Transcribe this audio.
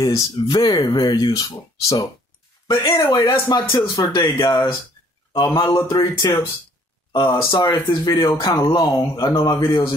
Is very, very useful. So, but anyway, that's my tips for today, guys. My little 3 tips. Sorry if this video kind of long. I know my videos are